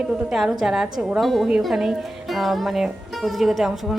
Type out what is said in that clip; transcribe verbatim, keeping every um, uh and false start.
টোটোতে আরও যারা আছে ওরাও ওই ওখানেই মানে প্রতিযোগিতায় অংশগ্রহণ।